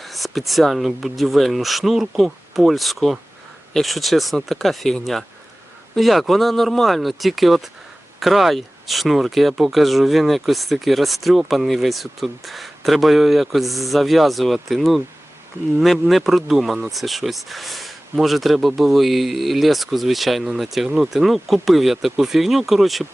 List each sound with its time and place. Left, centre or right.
0.0 s speech: centre
6.0 s speech: centre
20.8 s speech: centre
21.1 s speech: centre